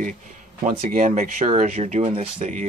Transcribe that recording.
Once again, make sure as you're doing this that you